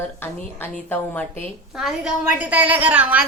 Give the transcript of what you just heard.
आणि अनिता उमाटे. आणि उमाटे ताईला करा.